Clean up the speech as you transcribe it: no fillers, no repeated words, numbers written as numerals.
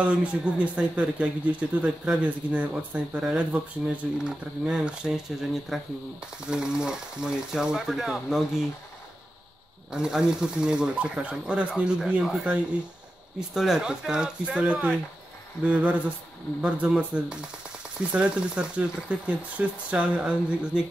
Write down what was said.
Mi się głównie snajperki, jak widzieliście tutaj prawie zginąłem od snajpera, ledwo przymierzył i nie trafił. Miałem szczęście, że nie trafił w moje ciało, tylko w nogi, a nie tu nie głowę, przepraszam. Oraz nie lubiłem tutaj pistoletów, tak? Pistolety były bardzo, bardzo mocne. Z pistoletu wystarczyły praktycznie 3 strzały, a z